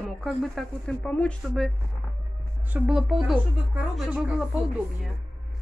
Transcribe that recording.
Как бы так вот им помочь, чтобы было поудобнее. Чтобы было поудобнее.